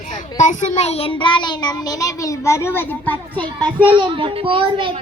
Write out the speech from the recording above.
பசுமை என்றாலே நம் நினைவில் வருவது பச்சை பசேல் என்ற போர்வை.